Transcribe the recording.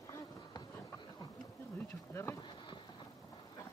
Bicho, agarré.